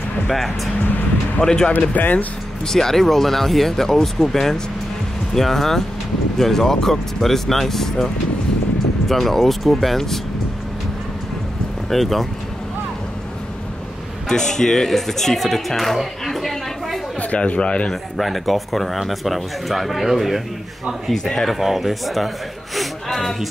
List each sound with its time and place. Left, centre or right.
1.4 s speech: centre
1.7 s speech: left
2.6 s speech: centre
9.1 s speech: centre
11.9 s speech: centre
14.3 s speech: centre
17.2 s speech: left
18.1 s speech: centre
21.1 s speech: centre